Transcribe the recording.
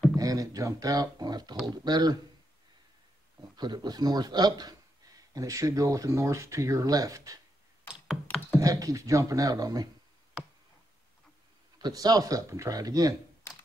And it jumped out. I'll have to hold it better. I'll put it with north up, and it should go with the north to your left. And that keeps jumping out on me. Put south up and try it again.